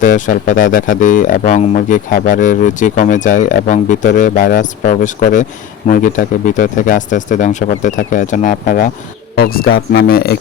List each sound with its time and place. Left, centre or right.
0.0 s speech: left